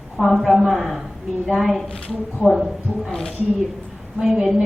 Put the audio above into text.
ความประมาทมีได้ทุกคนทุกอาชีพ ไม่เว้น